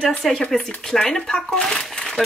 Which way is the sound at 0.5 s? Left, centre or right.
Centre.